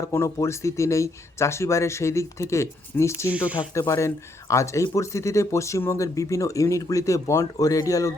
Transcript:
কোনো পরিস্থিতি নেই। চাষি বাইরে সেই দিক থেকে নিশ্চিন্ত থাকতে পারেন। আজ এই পরিস্থিতিতে পশ্চিমবঙ্গের বিভিন্ন ইউনিটগুলিতে বন্ড ও রেডিয়াল।